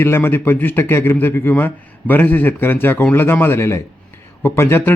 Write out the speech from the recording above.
जिल्ह्यामध्ये 25% अग्रिमचा पीक विमा बऱ्याचशा शेतकऱ्यांच्या अकाउंटला जमा झालेला आहे व 75.